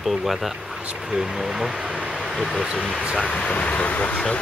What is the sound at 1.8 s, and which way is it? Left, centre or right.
Speech, right.